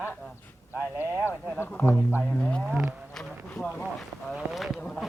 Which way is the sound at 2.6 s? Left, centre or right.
Centre.